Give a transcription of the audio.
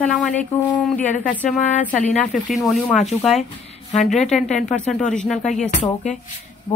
अस्सलाम वालेकुम dear customer, Salina 15 volume आ चुका है। 110% ओरिजिनल का ये स्टॉक है।